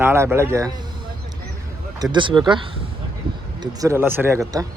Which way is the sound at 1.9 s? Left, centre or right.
Centre.